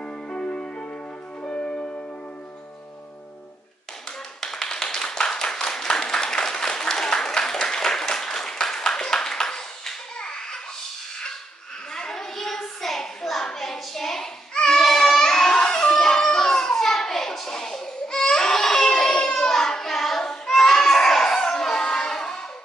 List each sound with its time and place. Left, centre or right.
0.3 s music: left
4.4 s clapping: centre
11.9 s a sound: centre
13.5 s hands: centre
14.5 s baby cry: left
14.8 s baby cry: centre